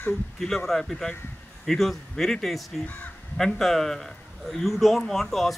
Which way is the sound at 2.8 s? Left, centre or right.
Left.